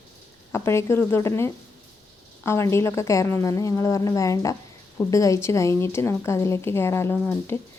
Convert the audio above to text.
അപ്പോഴേക്ക് ഋതുടന് ആ വണ്ടിയിലൊക്കെ കയറണമെന്ന് പറഞ്ഞു. ഞങ്ങൾ പറഞ്ഞു വേണ്ട, ഫുഡ് കഴിച്ച് കഴിഞ്ഞിട്ട് നമുക്കതിലേക്ക് കയറാമല്ലോ എന്ന് പറഞ്ഞിട്ട്.